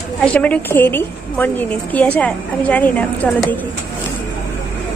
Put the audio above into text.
আজকে আমি একটু খেয়ে নিই, মন জিনিস কি আছে আমি জানি না, চলো দেখি।